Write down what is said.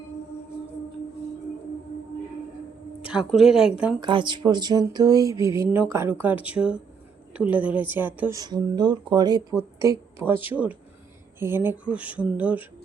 ঠাকুরের একদম কাছ পর্যন্তই বিভিন্ন কারুকার্য তুলে ধরেছে। এত সুন্দর করে প্রত্যেক বছর এখানে খুব সুন্দর।